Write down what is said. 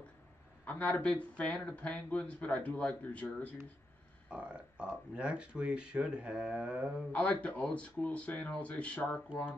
I'm not a big fan of the Penguins, but I do like their jerseys. All right. Up next, we should have. I like the old school San Jose Shark one.